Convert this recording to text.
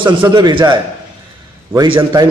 संसद में भेजा है, वही जनता।